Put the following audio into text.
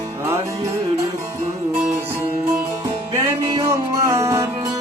Al yürü kızı, ben yolları.